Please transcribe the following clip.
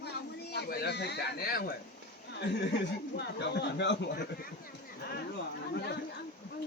ห่วยแล้วใส่จานแน่ห่วย เจ้ากินข้าว